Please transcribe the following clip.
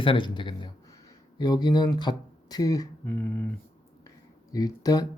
계산해 주면 되겠네요. 여기는 같은 일단.